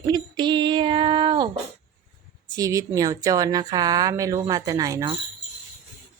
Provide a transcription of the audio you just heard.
นิดเดียว ชีวิตเหมียวจรนะคะ ไม่รู้มาแต่ไหนเนาะ